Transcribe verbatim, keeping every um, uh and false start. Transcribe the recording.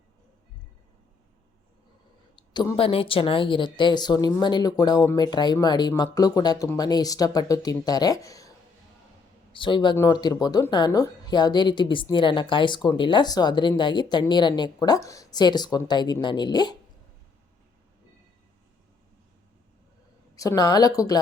ತುಂಬಾ ಚೆನ್ನಾಗಿರುತ್ತೆ. ಸೊ ನಿಮ್ಮನೇಲೂ ಕೂಡ ಒಮ್ಮೆ ಟ್ರೈ ಮಾಡಿ, ಮಕ್ಕಳು ಕೂಡ ತುಂಬಾ ಇಷ್ಟಪಟ್ಟು ತಿಂತಾರೆ. ಸೊ ಇವಾಗ ನೋಡ್ತಿರ್ಬೋದು, ನಾನು ಯಾವುದೇ ರೀತಿ ಬಿಸಿನೀರನ್ನು ಕಾಯಿಸ್ಕೊಂಡಿಲ್ಲ. ಸೊ ಅದರಿಂದಾಗಿ ತಣ್ಣೀರನ್ನೇ ಕೂಡ ಸೇರಿಸ್ಕೊತಾ ಇದ್ದೀನಿ ನಾನಿಲ್ಲಿ. ಸೊ ನಾಲ್ಕು ಗ್ಲಾಸ್.